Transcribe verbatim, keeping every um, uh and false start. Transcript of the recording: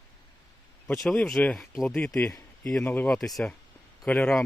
Почали вже плодити і наливатися кольорами.